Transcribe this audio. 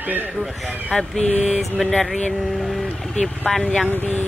Adekku habis benerin dipan yang di